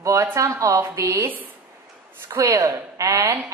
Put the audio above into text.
Bottom of this square and